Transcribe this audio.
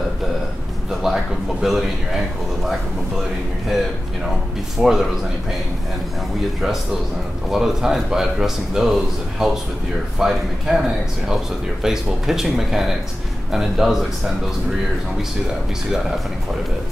The lack of mobility in your ankle, the lack of mobility in your hip, you know, before there was any pain, and we address those. And a lot of the times by addressing those, it helps with your fighting mechanics, it helps with your baseball pitching mechanics, and it does extend those careers. And we see that happening quite a bit.